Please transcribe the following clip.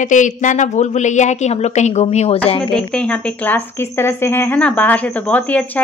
तो इतना ना भूल भुलैया है कि हम लोग कहीं गुम ही हो जाएंगे। देखते हैं यहाँ पे क्लास किस तरह से है ना। बाहर से तो बहुत ही अच्छा।